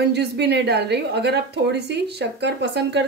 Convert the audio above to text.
Juice भी नहीं डाल रही हूँ। अगर आप थोड़ी सी शक्कर पसंद करते।